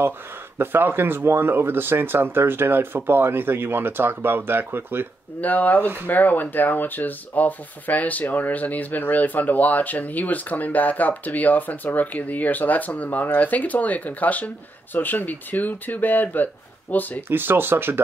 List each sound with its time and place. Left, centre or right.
0.6 s speech: right
5.4 s speech: left
17.3 s speech: right